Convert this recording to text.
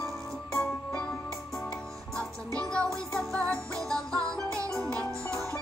A flamingo is a bird with a long thin neck.